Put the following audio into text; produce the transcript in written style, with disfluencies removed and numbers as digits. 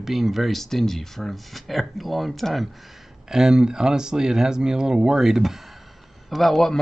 Being very stingy for a very long time. And honestly, it has me a little worried about what